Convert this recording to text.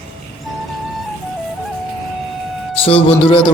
so বন্ধুরা,